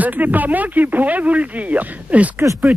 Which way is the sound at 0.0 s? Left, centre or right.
Right.